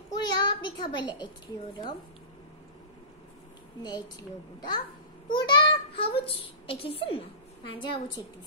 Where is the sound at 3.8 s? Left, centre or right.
Centre.